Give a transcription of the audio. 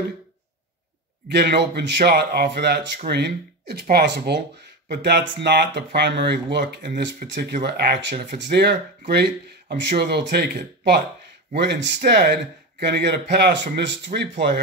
Get an open shot off of that screen. It's possible, but that's not the primary look in this particular action. If it's there, great. I'm sure they'll take it. But we're instead going to get a pass from this three player.